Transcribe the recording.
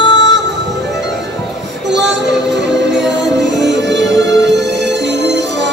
忘不了你的。